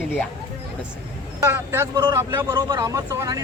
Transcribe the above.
लिहा. एवढंच. त्याचबरोबर आपल्याबरोबर अमर चव्हाण आणि.